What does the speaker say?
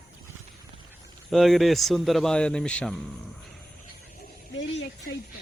അങ്ങനെ സുന്ദരമായ നിമിഷം. Very excited.